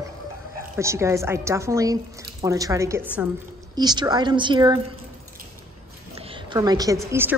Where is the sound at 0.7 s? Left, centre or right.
Centre.